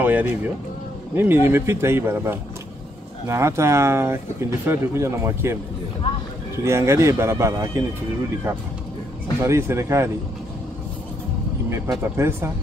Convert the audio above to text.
Yalivyo. Mimi nimepita hii barabara na hata kipindi fulani tulikuja na Mwakyembe tuliangalia barabara, lakini tulirudi Kapa. Safari hii serikali imepata pesa.